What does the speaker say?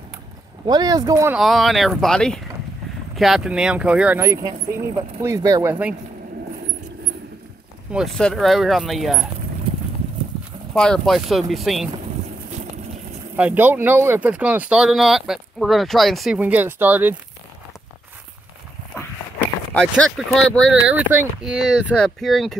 What is going on, everybody? Captain Namco here. I know you can't see me, but please bear with me. I'm going to set it right over here on the fireplace so it can be seen. I don't know if it's going to start or not, but we're going to try and see if we can get it started. I checked the carburetor. Everything is appearing to